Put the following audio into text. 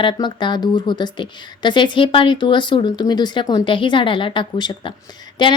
नकारात्मकता दूर होत असते. तसेच हे पाणी तुळस सोडून तुम्ही दुसऱ्या कोणत्याही झाडाला टाकू शकता. त्यानंतर.